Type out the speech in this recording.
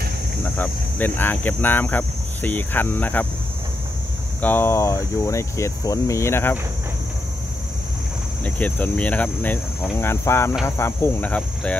นะครับ เล่นอ่างเก็บน้ำครับ4 คันนะครับ ก็อยู่ในเขตสวนหมีนะครับ ในเขตสวนหมีนะครับ ในของงานฟาร์มนะครับ ฟาร์มกุ้งนะครับ แต่